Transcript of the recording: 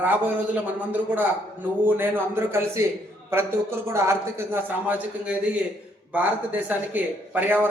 రాబోయే రోజుల్లో మనమందరూ కూడా, నువ్వు నేను అందరూ కలిసి ప్రతి ఒక్కరు కూడా ఆర్థికంగా సామాజికంగా ఎదిగి భారతదేశానికి పర్యావరణ.